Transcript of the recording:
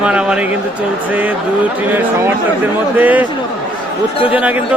মারামারি কিন্তু চলছে দুই টিমের সমর্থকদের মধ্যে, উত্তেজনা কিন্তু।